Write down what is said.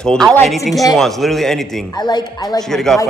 Told her anything she wants, literally anything. I like. She could have got